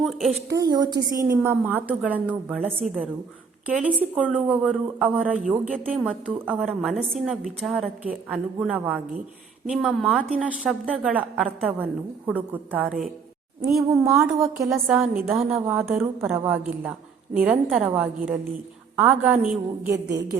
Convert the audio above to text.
ಎಷ್ಟೇ ಯೋಚಿಸಿ ನಿಮ್ಮ ಮಾತುಗಳನ್ನು ಬಳಸಿದರೂ ಕೇಳಿಸಿಕೊಳ್ಳುವವರು ಅವರ ಯೋಗ್ಯತೆ ಮತ್ತು ಅವರ ಮನಸ್ಸಿನ ವಿಚಾರಕ್ಕೆ ಅನುಗುಣವಾಗಿ ನಿಮ್ಮ ಮಾತಿನ ಶಬ್ದಗಳ ಅರ್ಥವನ್ನು ಹುಡುಕುತ್ತಾರೆ. ನೀವು ಮಾಡುವ ಕೆಲಸ ನಿಧಾನವಾದರೂ ಪರವಾಗಿಲ್ಲ, ನಿರಂತರವಾಗಿರಲಿ. ಆಗ ನೀವು ಗೆದ್ದೇ.